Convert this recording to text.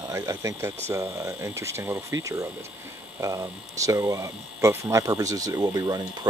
I think that's an interesting little feature of it. But for my purposes, it will be running